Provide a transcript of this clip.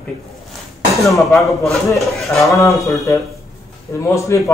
அடுத்து நம்ம பார்க்க போகிறது ரவணான்னு சொல்லிட்டு. இது மோஸ்ட்லி.